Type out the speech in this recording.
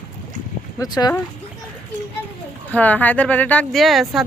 বুঝছো? হ্যাঁ, হায়দার বাড়ি ডাক দিয়ে।